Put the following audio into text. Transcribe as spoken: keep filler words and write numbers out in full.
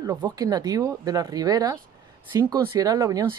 Los bosques nativos de las riberas sin considerar la opinión.